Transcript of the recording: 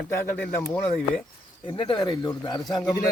மற்றாக்கள் எல்லாம் போனதுவே என்னட்ட வேற இல்லை ஒரு அரசாங்கம்.